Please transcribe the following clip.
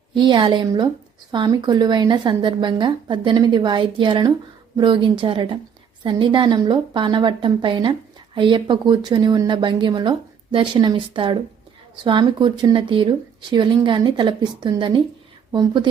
ఈ ఆలయంలో స్వామి కొలువైన సందర్భంగా 18 వాయిద్యాలను మ్రోగించారట. సన్నిధానంలో పానవట్టం పైన అయ్యప్ప కూర్చొని ఉన్న భంగిమలో దర్శనమిస్తాడు. స్వామి కూర్చున్న తీరు శివలింగాన్ని తలపిస్తుందని, వంపు.